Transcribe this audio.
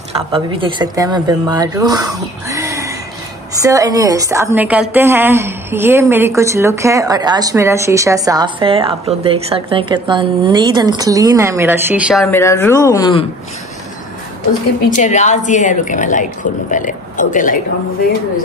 आप अभी भी देख सकते हैं मैं बीमार हूँ। सो एनीवेज, अब निकलते हैं। ये मेरी कुछ लुक है और आज मेरा शीशा साफ है, आप लोग देख सकते हैं कितना neat and clean है मेरा शीशा और मेरा रूम। उसके पीछे राज ये है, रुके मैं लाइट खोलूं पहले। Okay, light on हो गई है।